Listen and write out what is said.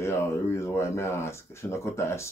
Yo, the reason why mi ask, she nuh cut her